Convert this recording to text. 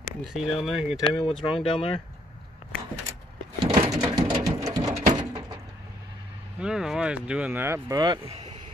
You see down there? Can you tell me what's wrong down there? I don't know why it's doing that, but.